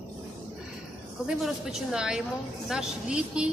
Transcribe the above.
Коли ми розпочинаємо наш літній